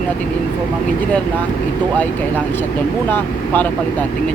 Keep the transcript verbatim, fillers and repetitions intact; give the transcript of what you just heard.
Natin inform ang engineer na ito ay kailangan i-shutdown muna para palitan. Tingnan.